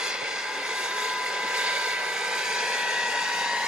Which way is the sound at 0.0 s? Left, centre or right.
Centre.